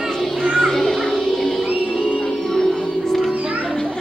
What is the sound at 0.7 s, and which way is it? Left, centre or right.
Music, centre.